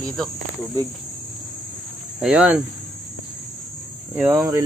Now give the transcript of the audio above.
Dito. Tubig. Ayun. Yung